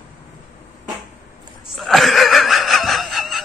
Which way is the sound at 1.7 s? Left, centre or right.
Centre.